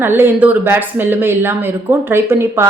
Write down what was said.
நல்ல எந்த ஒரு பேட் ஸ்மெல்லுமே இல்லாமல் இருக்கும். ட்ரை பண்ணி.